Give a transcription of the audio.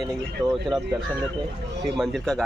नहीं। तो चलो आप दर्शन लेते हैं, फिर मंदिर का।